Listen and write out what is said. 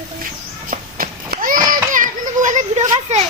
ওই, ভিডিও করছে।